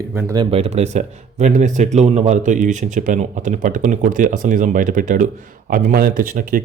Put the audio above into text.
వెంటనే బయటపడేశా. వెంటనే సెట్లో ఉన్న వారితో ఈ విషయం చెప్పాను. అతన్ని పట్టుకుని కొడితే అసలు నిజం బయటపెట్టాడు. అభిమాని తెచ్చిన కేక్.